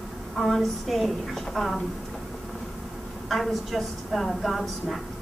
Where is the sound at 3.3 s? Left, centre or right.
Centre.